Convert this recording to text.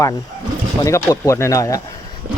วัน วันนี้ก็ปวดๆหน่อยๆแล้ว